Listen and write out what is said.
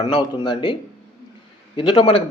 Run అవుతుందండి. ఇందులో మనకు.